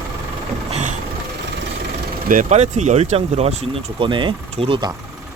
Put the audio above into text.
네, 팔레트 10장 들어갈 수 있는 조건에 조르다.